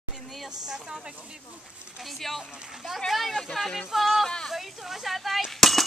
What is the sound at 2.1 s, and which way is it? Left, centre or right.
Speech, centre.